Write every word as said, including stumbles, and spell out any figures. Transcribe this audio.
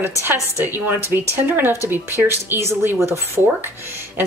Gonna test it. You want it to be tender enough to be pierced easily with a fork and